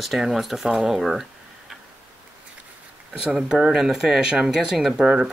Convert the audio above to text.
Stand wants to fall over. So the bird and the fish, I'm guessing the bird are